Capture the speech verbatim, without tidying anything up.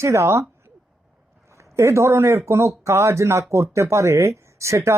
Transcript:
এ ধরনের কোনো কাজ না করতে পারে, সেটা।